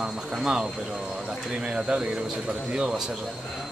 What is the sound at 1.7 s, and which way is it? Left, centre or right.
Speech, centre.